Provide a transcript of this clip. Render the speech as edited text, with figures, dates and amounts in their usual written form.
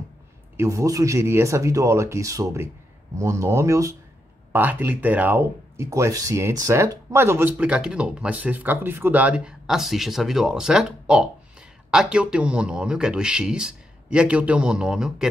Eu vou sugerir essa videoaula aqui sobre monômios, parte literal e coeficiente, certo? Mas eu vou explicar aqui de novo. Mas se você ficar com dificuldade, assista essa videoaula, certo? Ó, aqui eu tenho um monômio, que é 2x, e aqui eu tenho um monômio, que é